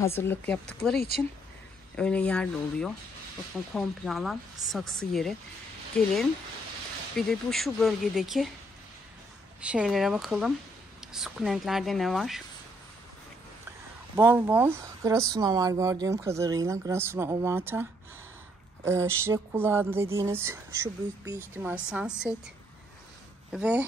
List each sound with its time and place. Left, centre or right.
0.0 s speech: centre
0.9 s speech: left
2.0 s speech: centre
7.2 s speech: centre
9.6 s speech: centre
14.1 s speech: centre
18.9 s speech: centre
23.5 s speech: centre